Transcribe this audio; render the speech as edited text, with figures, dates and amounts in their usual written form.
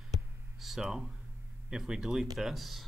So if we delete this,